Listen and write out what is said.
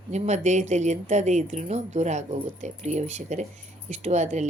ನಿಮ್ಮ ದೇಹದಲ್ಲಿ ಎಂಥದೇ ಇದ್ರೂ ದೂರ ಆಗೋಗುತ್ತೆ. ಪ್ರಿಯ ವೀಕ್ಷಕರೇ, ಇಷ್ಟವಾದರೆ.